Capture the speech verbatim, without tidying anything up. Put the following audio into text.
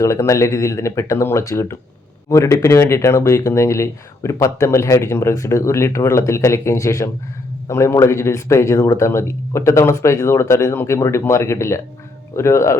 കളൊക്കെ നല്ല രീതിയിൽ തന്നെ പെട്ടെന്ന് മുളച്ച് കിട്ടും. മുരടിപ്പിന് വേണ്ടിയിട്ടാണ് ഉപയോഗിക്കുന്നതെങ്കിൽ ഒരു പത്ത് M L hydrogen peroxide ഒരു ലിറ്റർ വെള്ളത്തിൽ കലക്കിയതിന് ശേഷം നമ്മൾ ഈ മുളക് ചെടിയിൽ സ്പ്രേ ചെയ്ത് കൊടുത്താൽ മതി. ഒറ്റ തവണ സ്പ്രേ ചെയ്ത് കൊടുത്താൽ നമുക്ക് ഈ മുരടിപ്പ് മാറി കിട്ടില്ല. ഒരു.